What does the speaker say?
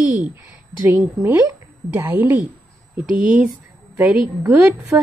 Drink milk daily. It is very good for